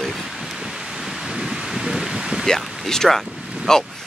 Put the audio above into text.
Yeah, he's dry. Oh,